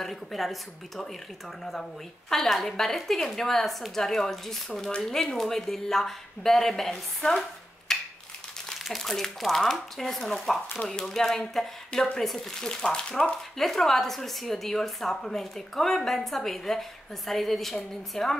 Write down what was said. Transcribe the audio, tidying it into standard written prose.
Recuperare subito il ritorno da voi. Allora, le barrette che andremo ad assaggiare oggi sono le nuove della Barebells. Eccole qua, ce ne sono quattro, io ovviamente le ho prese tutte e quattro. Le trovate sul sito di All Supplement e come ben sapete, lo starete dicendo insieme a